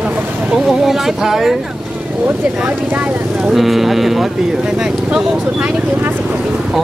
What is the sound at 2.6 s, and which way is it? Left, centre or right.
Speech, centre.